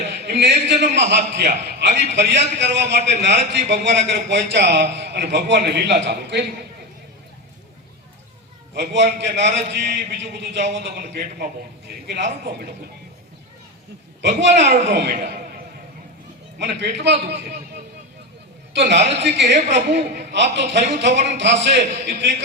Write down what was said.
એમને એક જન્મમાં હાથ થયા. આવી ફરિયાદ કરવા માટે નારદજી ભગવાન આગળ પહોંચ્યા અને ભગવાને લીલા ચાલુ કરી. ભગવાન કે, નારદજી, બીજું બધું જાવો તો મને પેટમાં બહુ દુખે. કે આરોટવા માંડ્યો ભગવાન, આરોટવા માંડ્યા, મને પેટમાં દુખે. તો નારદજી કે, હે પ્રભુ, આ તો થયું થવાનું થશે. એ.